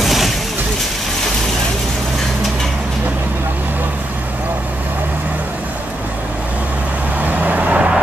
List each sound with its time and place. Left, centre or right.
0.0 s vehicle: centre
7.2 s vehicle: right